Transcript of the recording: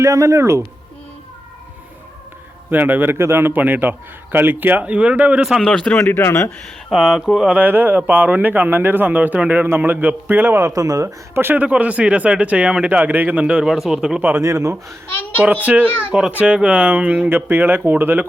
ഇല്ല എന്നല്ലേ ഉള്ളൂ. വേണ്ട, ഇവർക്ക് ഇതാണ് പണി കേട്ടോ, കളിക്കുക. ഇവരുടെ ഒരു സന്തോഷത്തിന് വേണ്ടിയിട്ടാണ്, അതായത് പാറുവിന്റെ കണ്ണന്റെ ഒരു സന്തോഷത്തിന് വേണ്ടിയിട്ടാണ് നമ്മൾ ഗപ്പികളെ വളർത്തുന്നത്. പക്ഷേ ഇത് കുറച്ച് സീരിയസ് ആയിട്ട് ചെയ്യാൻ വേണ്ടിയിട്ട് ആഗ്രഹിക്കുന്നുണ്ട്. ഒരുപാട് സുഹൃത്തുക്കൾ പറഞ്ഞിരുന്നു കുറച്ച് ഗപ്പികളെ കൂടുതൽ.